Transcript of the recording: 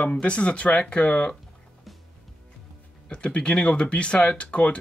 This is a track at the beginning of the B-side called